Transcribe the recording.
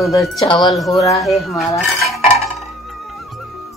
उधर चावल हो रहा है हमारा।